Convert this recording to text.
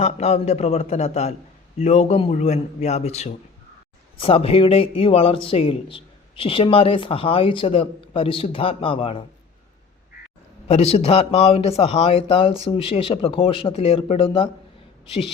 ആത്മാവിന്റെ പ്രവർത്തനത്താൽ ലോകം മുഴുവൻ വ്യാപിച്ചു. സഭയുടെ ഈ വളർച്ചയിൽ ശിഷ്യന്മാരെ സഹായിച്ചത് പരിശുദ്ധാത്മാവാണ്. പരിശുദ്ധാത്മാവിന്റെ സഹായത്താൽ സുവിശേഷ പ്രഘോഷണത്തിലേർപ്പെടുന്ന.